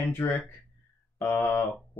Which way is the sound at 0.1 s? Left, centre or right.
Left.